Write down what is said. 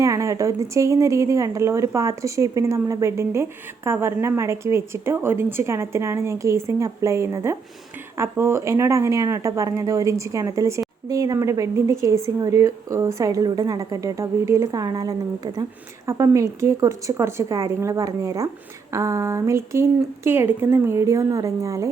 ആണ് കേട്ടോ. ഇത് ചെയ്യുന്ന രീതി കണ്ടല്ലോ. ഒരു പാത്ര ഷേപ്പിന് നമ്മൾ ബെഡിന്റെ കവറിനെ മടക്കി വെച്ചിട്ട് 1 ഇഞ്ച് കനത്തിനാണ് ഞാൻ കേസിങ് അപ്ലൈ ചെയ്യുന്നത്. അപ്പോൾ എന്നോട് അങ്ങനെയാണ് കേട്ടോ പറഞ്ഞത്, 1 ഇഞ്ച് കനത്തിൽ. ഇതേ നമ്മുടെ ബെഡിന്റെ കേസിങ് ഒരു സൈഡിലൂടെ നടക്കട്ടെ കേട്ടോ. വീഡിയോയിൽ കാണാമല്ലോ നിങ്ങൾക്കത്. അപ്പം മിൽക്കിയെ കുറിച്ച് കുറച്ച് കാര്യങ്ങൾ പറഞ്ഞുതരാം. മിൽക്കിക്ക് എടുക്കുന്ന മീഡിയം എന്ന് പറഞ്ഞാൽ